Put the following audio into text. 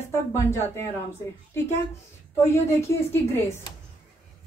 तक बन जाते हैं आराम से, ठीक है। तो ये देखिए इसकी ग्रेस।